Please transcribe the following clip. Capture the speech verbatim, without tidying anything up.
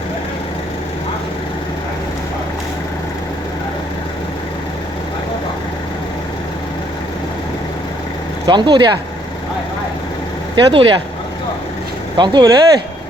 สองตู้เดียว เจละตู้เดียว สองตู้ไปเลย